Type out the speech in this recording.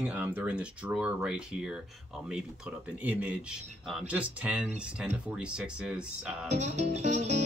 They're in this drawer right here. I'll maybe put up an image, just 10s, 10 to 46s.